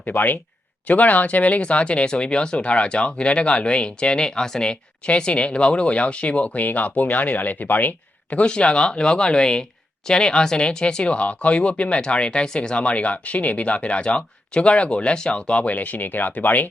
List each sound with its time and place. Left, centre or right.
0.0 s speech: left
8.4 s speech: centre; by 16.6 s left